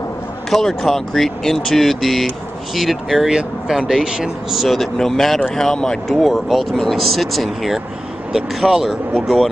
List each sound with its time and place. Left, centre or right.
0.5 s speech: centre
6.2 s speech: centre